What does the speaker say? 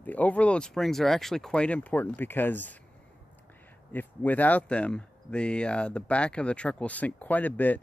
The overload springs are actually quite important because if without them, the back of the truck will sink quite a bit.